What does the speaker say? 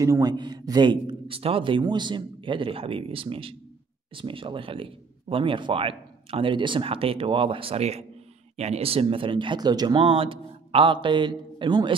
شنو they؟ أستاذ they مو اسم. يدري حبيبي، اسم إيش؟ اسم إيش؟ الله يخليك، ضمير فاعل. أنا أريد اسم حقيقي واضح صريح، يعني اسم مثلا حتى لو جماد، عاقل، المهم.